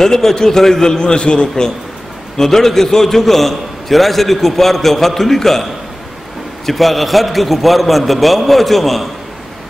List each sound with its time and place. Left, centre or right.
0.0 s a man's voice: centre; by 1.5 s left
2.3 s a man's voice: centre